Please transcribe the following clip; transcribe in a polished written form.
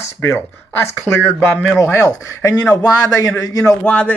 Hospital. I was cleared by mental health. And you know why they